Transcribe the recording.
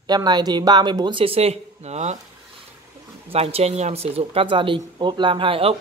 Em này thì 34cc. Đó. Dành cho anh em sử dụng các gia đình, ốp lam hai ốc.